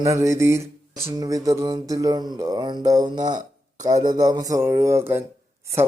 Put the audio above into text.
രീതിയിൽ റേഷൻ വിതരണത്തിൽ ഉണ്ടാവുന്ന കാലതാമസം ഒഴിവാക്കാൻ.